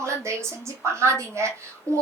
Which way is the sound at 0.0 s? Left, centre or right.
Right.